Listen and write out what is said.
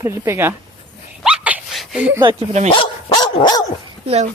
Pra ele pegar. Dá aqui pra mim. Não.